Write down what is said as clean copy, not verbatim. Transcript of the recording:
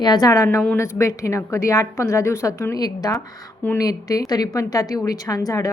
या झाडांना ऊनच भेटेना. कधी 8-15 दिवसातून एकदा ऊन येते, तरी पण त्यात एवढी छान झाडं.